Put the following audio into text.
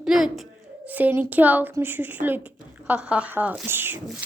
Seninki 63'lük. Ha ha ha.